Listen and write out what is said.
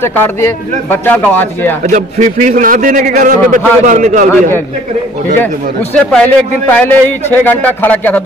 काट दिए, बच्चा गवाच गया। जब फीस ना देने के कारण आपके बच्चे को बाहर निकाल दिया। ठीक है, उससे पहले एक दिन पहले ही 6 घंटा खड़ा किया था।